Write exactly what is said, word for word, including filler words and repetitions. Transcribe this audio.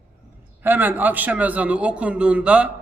Hemen akşam ezanı okunduğunda.